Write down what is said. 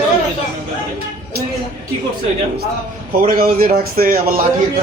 কি করছে এটা? খবরের কাগজ দিয়ে ঢাকছে, আবার লাঠি একটা।